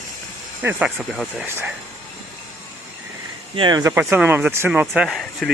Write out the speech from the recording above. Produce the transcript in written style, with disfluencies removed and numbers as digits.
Więc tak sobie chodzę jeszcze. Nie wiem, zapłacone mam za 3 noce, czyli